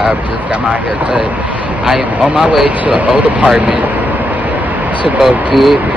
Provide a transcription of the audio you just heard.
I've just got my hair cut. I am on my way to the old apartment to go get